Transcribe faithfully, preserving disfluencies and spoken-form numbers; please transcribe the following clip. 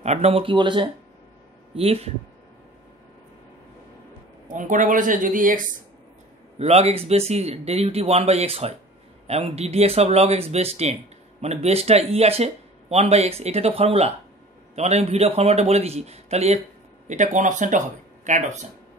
আট নম্বর কী বলেছে? ইফ অঙ্কটা বলেছে যদি x log x base e derivative one by x হয় এবং ddx of log x base ten, মানে বেসটা ই আছে, one by x, এটা তো ফর্মুলা। তোমাদের আমি ভিডিও ফর্মুলাটা বলে দিচ্ছি। তাহলে এর এটা কোন অপশানটা হবে কারেক্ট অপশান?